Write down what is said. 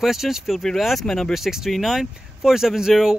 Questions, feel free to ask. My number is 639-470.